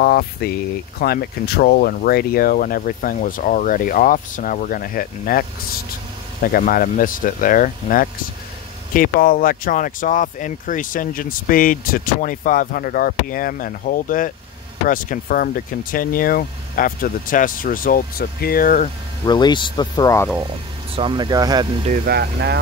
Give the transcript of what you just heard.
Off. The climate control and radio and everything was already off, so now we're going to hit next. I think I might have missed it there. Next. Keep all electronics off, increase engine speed to 2500 RPM and hold it. Press confirm to continue. After the test results appear, release the throttle. So I'm going to go ahead and do that now.